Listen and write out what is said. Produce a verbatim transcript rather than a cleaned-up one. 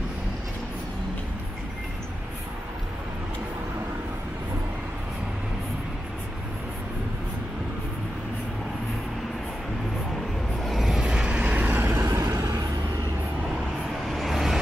(no speech)